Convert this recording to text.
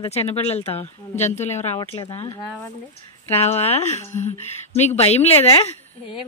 చిన్నపిల్లలతో జంతువులు ఏమి రావట్లేదా? రావండి. రావా? మీకు భయం లేదా? ఏం.